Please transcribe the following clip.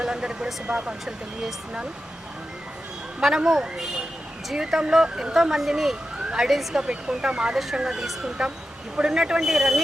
అందరికీ కూడా శుభాకాంక్షలు తెలియజేస్తున్నాను. మనము జీవితంలో ఎంతోమందిని ఐడియల్స్గా పెట్టుకుంటాం, ఆదర్శంగా తీసుకుంటాం. ఇప్పుడున్నటువంటి రన్నింగ్.